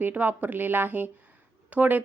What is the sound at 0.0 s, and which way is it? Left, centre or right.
A woman's voice, right.